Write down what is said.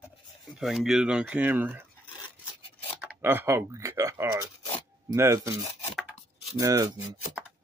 If I can get it on camera. Oh, God. Nothing. Nothing.